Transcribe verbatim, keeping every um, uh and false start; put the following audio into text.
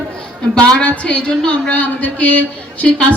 বার আছে, এই জন্য আমরা আমাদেরকে সেই কাজ।